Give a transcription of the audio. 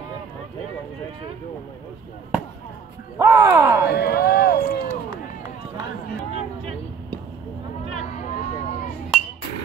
Taylor was actually a girl in my high school. Ah!